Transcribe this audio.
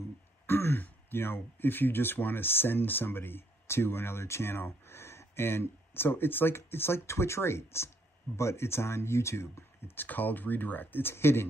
You know, if you just want to send somebody to another channel. And so it's like Twitch Raids, but it's on YouTube. It's called Redirect. It's hidden.